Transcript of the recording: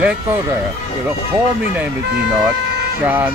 זה קורה בכל מיני מדינות.